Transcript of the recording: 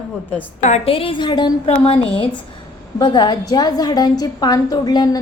होत असते. काटेरी झाडांप्रमाणेच बघा, ज्या झाडांचे पान तोडल्यानंतर.